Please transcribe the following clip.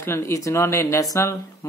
Is known a national.